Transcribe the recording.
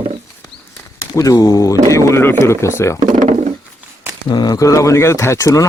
꾸준히 우리를 괴롭혔어요. 그러다 보니까 대추는.